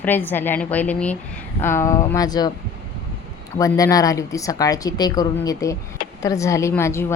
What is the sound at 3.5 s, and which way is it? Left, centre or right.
Speech, centre.